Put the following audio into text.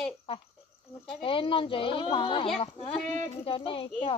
Peb noj ntses ib hmos na los, cov nej.